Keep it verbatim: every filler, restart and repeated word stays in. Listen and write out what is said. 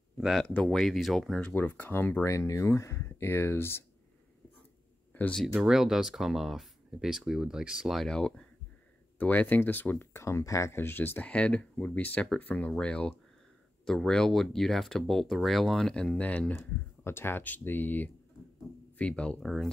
That the way these openers would have come brand new is, because the rail does come off, it basically would like slide out. The way I think this would come packaged is the head would be separate from the rail. The rail would, you'd have to bolt the rail on and then attach the V-belt or